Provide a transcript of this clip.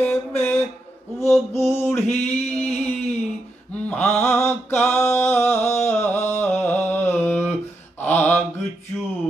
में वो बूढ़ी माँ का आग।